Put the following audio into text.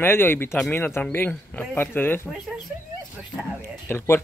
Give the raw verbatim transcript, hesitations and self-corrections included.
Medio y vitamina también, pues, aparte de eso. Pues así mismo está, a ver. El cuerpo.